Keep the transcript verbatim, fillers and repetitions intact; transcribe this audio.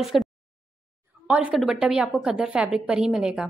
इसका और इसका दुपट्टा भी आपको खद्दर फैब्रिक पर ही मिलेगा।